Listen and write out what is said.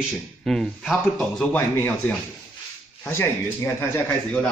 他不懂说外面要这样子，他现在以为，你看他现在开始又拉。